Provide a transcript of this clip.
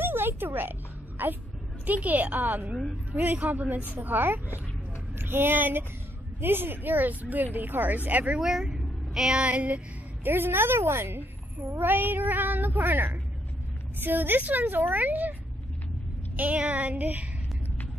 Like the red. I think it really complements the car. And there is literally cars everywhere. And there's another one right around the corner. So this one's orange, and